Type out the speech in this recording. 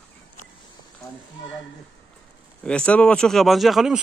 Veysel Baba çok yabancı yakalıyor musun?